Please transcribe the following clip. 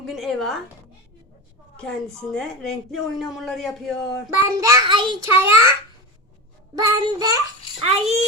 Bugün Eva kendisine renkli oyun hamurları yapıyor. Ben de ayı çaya. Ben de ayı.